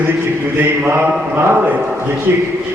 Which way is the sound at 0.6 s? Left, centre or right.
Right.